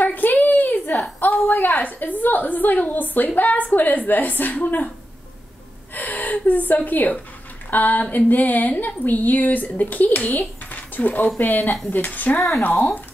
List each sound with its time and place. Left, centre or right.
0.0 s a sound: left
1.5 s speech: left
5.9 s speech: left